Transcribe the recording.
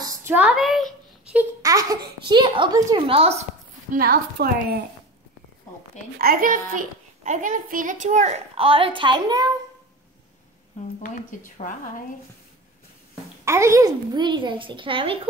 Strawberry? She opens her mouth for it. Open. Are you gonna feed it to her all the time now? I'm going to try. I think it's really sexy. Can I record?